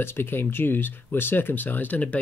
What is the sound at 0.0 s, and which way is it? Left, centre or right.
Speech, left.